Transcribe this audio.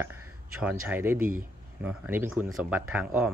ชอนชัยได้ดีเนาะอันนี้เป็นคุณสมบัติทางอ้อม